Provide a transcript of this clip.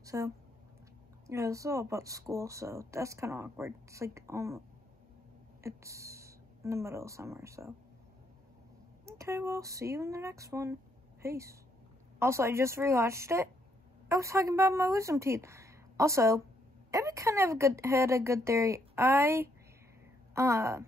So, yeah, it's all about school, so that's kind of awkward. It's like, it's in the middle of summer, so. Okay, well, see you in the next one. Peace. Also, I just rewatched it. I was talking about my wisdom teeth. Also, I kind of had a good theory. I